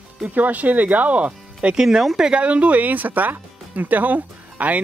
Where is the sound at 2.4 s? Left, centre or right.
Right.